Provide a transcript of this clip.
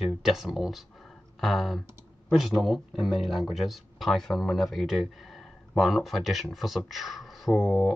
Decimals, which is normal in many languages. Python, whenever you do, well, not for addition, for